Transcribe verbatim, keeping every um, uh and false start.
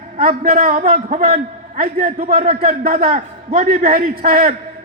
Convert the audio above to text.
আপনারা অবাক হবেন, এই যে তুবারকের দাদা গনি বেহেরি সাহেব।